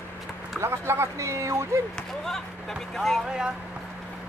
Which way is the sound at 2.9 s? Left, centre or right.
Centre.